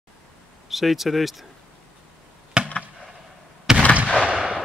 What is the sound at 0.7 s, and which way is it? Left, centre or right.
Speech, centre.